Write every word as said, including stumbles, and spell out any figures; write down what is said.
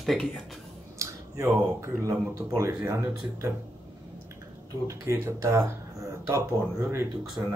Tekijät. Joo, kyllä, mutta poliisihan nyt sitten tutkii tätä tapon yrityksenä.